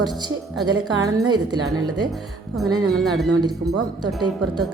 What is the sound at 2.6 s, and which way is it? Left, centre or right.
Speech, centre.